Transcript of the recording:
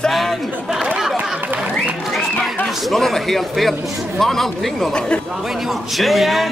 Nollan har helt fel på fan allting, Nollan. When you're chewing.